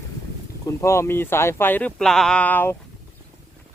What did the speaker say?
คุณพ่อมีสายไฟหรือเปล่า?